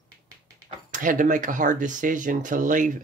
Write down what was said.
Had to make a hard decision to leave.